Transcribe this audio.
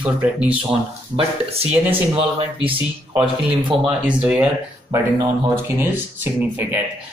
For prednisone. But CNS involvement, we see Hodgkin lymphoma is rare, but in non-Hodgkin is significant.